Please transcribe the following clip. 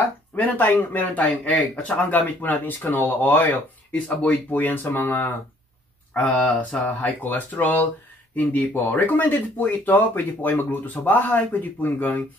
Meron tayong egg. At saka ang gamit po natin is canola oil. Is avoid po yan sa mga sa high cholesterol. Hindi po. Recommended po ito. Pwede po kayo magluto sa bahay. Pwede po yung